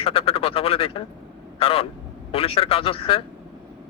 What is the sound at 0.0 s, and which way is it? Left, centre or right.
A man's voice, left.